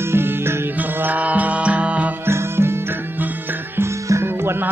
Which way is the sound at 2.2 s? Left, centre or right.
Right.